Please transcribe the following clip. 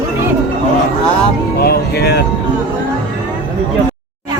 ครับ โอเค